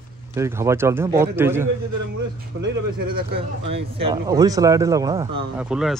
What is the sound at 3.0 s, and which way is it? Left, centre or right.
Speech, right.